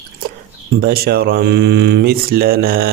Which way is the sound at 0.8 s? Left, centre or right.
Right.